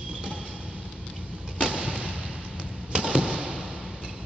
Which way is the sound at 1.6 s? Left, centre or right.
Right.